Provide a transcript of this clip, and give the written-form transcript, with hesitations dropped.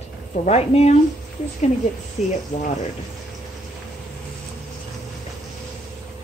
For right now, he's going to get to see it watered.